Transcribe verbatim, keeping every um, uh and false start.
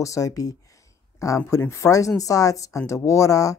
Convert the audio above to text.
Also be um, put in frozen sites, underwater.